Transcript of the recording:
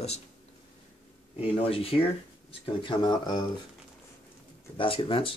Any noise you hear is going to come out of the basket vents.